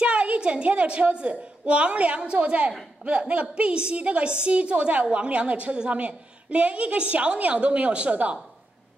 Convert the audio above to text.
驾了一整天的车子，王良坐在，不是那个碧溪，那个溪坐在王良的车子上面，连一个小鸟都没有射到。